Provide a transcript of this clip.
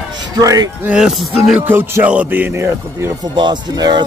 Straight. This is the new Coachella being here at the beautiful Boston Marathon.